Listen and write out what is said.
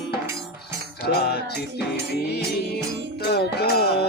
కాచితివి ఇంతకాలం.